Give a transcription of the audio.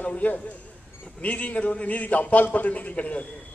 நீதிங்கிறது வந்து நீதிக்கு அப்பாற்பட்ட நீதி கிடையாது.